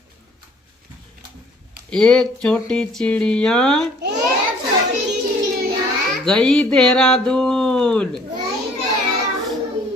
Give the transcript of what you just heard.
एक छोटी चिड़िया गई देहरादून।